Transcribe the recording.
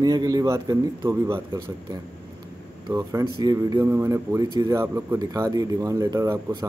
के लिए बात करनी तो भी बात कर सकते हैं। तो फ्रेंड्स, ये वीडियो में मैंने पूरी चीज़ें आप लोग को दिखा दी, डिमांड लेटर आपको।